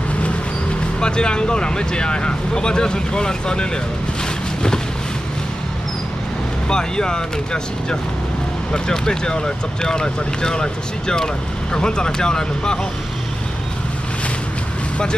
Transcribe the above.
捌这人阁有人欲食的哈，我捌这剩一个蓝山的尔。肉鱼啊，2只、4只、6只、8只来，10只来，12只来，14只来，共款16只来，200块。捌这。